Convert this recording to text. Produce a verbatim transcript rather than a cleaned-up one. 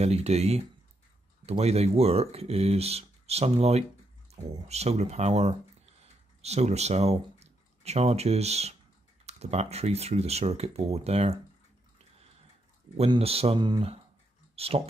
L E D, the way they work is sunlight or solar power, solar cell charges the battery through the circuit board there. When the sun stops